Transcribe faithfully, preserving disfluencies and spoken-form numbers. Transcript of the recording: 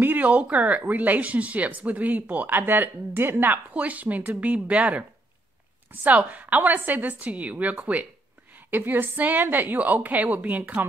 Mediocre relationships with people that did not push me to be better. So I wanna say this to you real quick. If you're saying that you're okay with being comfortable,